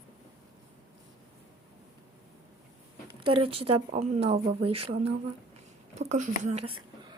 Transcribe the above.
До речі, там обнова вийшла нова. Покажу зараз.